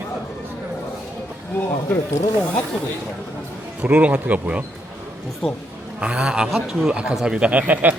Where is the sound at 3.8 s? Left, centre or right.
Right.